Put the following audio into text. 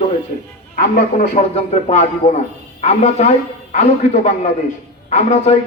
হয়েছে। আমরা কোনো ষড়যন্ত্রে পা দিব না। আমরা চাই আলোকিত বাংলাদেশ, আমরা চাই।